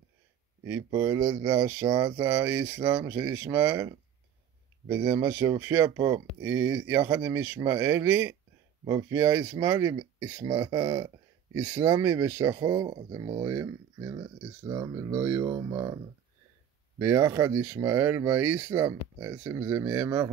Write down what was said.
היא פועלת בהשראת האסלאם של ישמעאל, וזה מה שהופיע פה, יחד עם ישמעאלי מופיע אסלאמי בשחור, אתם רואים? הנה, אסלאמי לא יאומן. ביחד ישמעאל והאסלאם, בעצם זה מהם אנחנו.